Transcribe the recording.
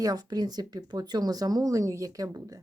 В принципі, по цьому замовленню, яке буде.